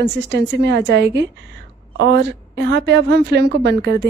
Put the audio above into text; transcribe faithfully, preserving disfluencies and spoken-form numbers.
Consistency में आ जाएगी। और यहाँ पे अब हम फ्लेम को बंद कर देंगे।